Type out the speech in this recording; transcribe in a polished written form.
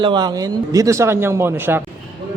Kalawangin dito sa kanyang monoshock.